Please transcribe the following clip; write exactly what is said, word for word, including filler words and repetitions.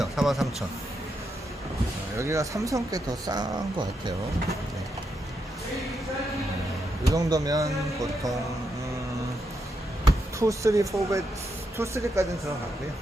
사만 삼천. 어, 여기가 삼성께 더 싼 것 같아요. 네. 어, 이 정도면 보통 음, 이, 삼, 사 bed, 이, 삼까지는 들어가고요.